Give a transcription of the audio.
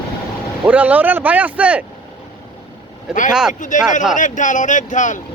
ওরে আল্লাহ, ওরে আল্লাহ, ভাই আসছে। এদিকে খাত, একটু দেখেন, অনেক ঢাল, অনেক ঢাল।